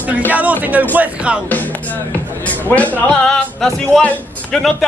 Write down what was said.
Trillados en el West Ham. Buena trabada, das igual. Yo no te